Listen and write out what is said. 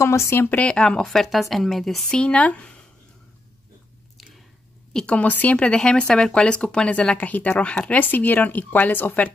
Como siempre, ofertas en medicina. Y como siempre, déjenme saber cuáles cupones de la cajita roja recibieron y cuáles ofertas.